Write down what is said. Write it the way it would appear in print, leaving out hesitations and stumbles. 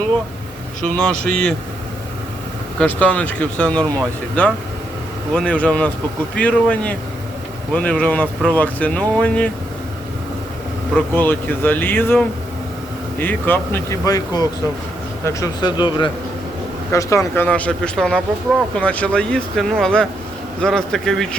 Що в нашої каштаночки все нормасік, да? Вони вже в нас покупіровані, вони вже в нас провакциновані, проколоті залізом і капнуті байкоксом. Так що все добре. Каштанка наша пішла на поправку, почала їсти, ну, але зараз таке відчуття.